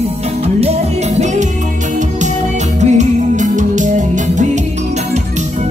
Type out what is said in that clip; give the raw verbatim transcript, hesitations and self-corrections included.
Let it be, let it be, let it be.